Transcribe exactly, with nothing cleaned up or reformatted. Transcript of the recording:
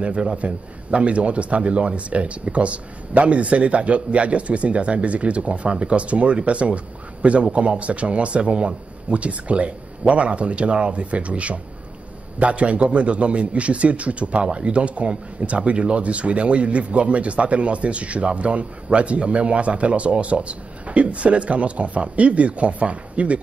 Every other thing, that means they want to stand the law on his head, because that means the Senate are just, they are just wasting their time basically to confirm, because tomorrow the person will, president will come up with section one seven one, which is clear. We have an Attorney General of the Federation. That you are in government does not mean you should say truth to power. You don't come interpret the law this way. Then when you leave government, you start telling us things you should have done, writing your memoirs and tell us all sorts. If the Senate cannot confirm, if they confirm, if they